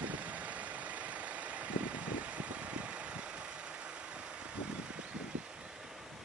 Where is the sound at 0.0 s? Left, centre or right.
Right.